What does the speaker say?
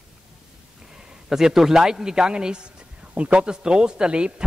Dass er durch Leiden gegangen ist und Gottes Trost erlebt.